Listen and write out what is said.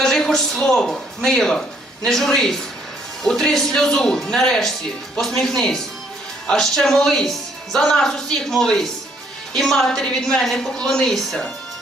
Скажи хоч слово, мила, не журись, утри сльозу, нарешті, посміхнись. А ще молись, за нас усіх молись, і матері від мене поклонися.